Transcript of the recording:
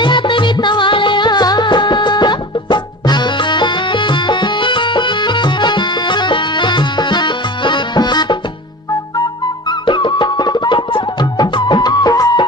تعویذاں والیا۔